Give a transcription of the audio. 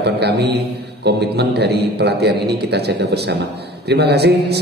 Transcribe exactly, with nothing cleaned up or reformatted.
Harapan kami komitmen dari pelatihan ini kita jaga bersama. Terima kasih.